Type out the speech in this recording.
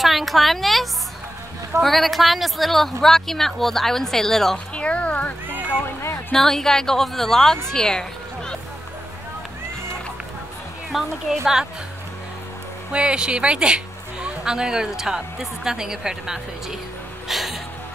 Try and climb this. We're gonna climb this little rocky mountain. Well, I wouldn't say little. Here, or can you go in there? No, you gotta go over the logs here. Mama gave up. Where is she? Right there. I'm gonna go to the top. This is nothing compared to Mount Fuji.